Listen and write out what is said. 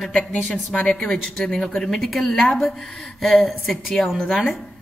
ടെക്നീഷ്യൻസ്മാരെയൊക്കെ വെച്ചിട്ട് നിങ്ങൾക്കൊരു medical lab set ചെയ്യാവുന്നതാണ്.